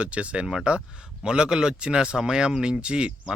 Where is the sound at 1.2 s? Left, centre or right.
Right.